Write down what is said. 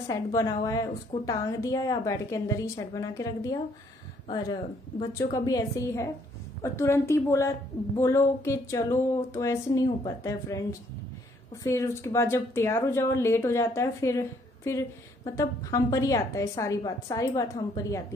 Set बना हुआ है उसको टांग दिया या बेड के अंदर ही सेट बना के रख दिया। और बच्चों का भी ऐसे ही है, और तुरंत ही बोलो कि चलो तो ऐसे नहीं हो पाता है फ्रेंड्स। फिर उसके बाद जब तैयार हो जाओ लेट हो जाता है, फिर मतलब हम पर ही आता है सारी बात हम पर ही आती है।